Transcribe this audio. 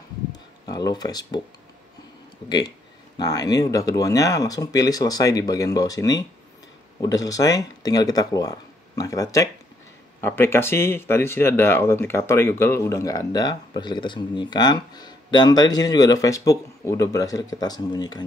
Lalu Facebook. Oke. Nah, ini udah keduanya, langsung pilih selesai di bagian bawah sini. Udah selesai, tinggal kita keluar. Nah, kita cek aplikasi tadi di sini ada autentikator ya Google, udah nggak ada, berhasil kita sembunyikan. Dan tadi di sini juga ada Facebook, udah berhasil kita sembunyikan.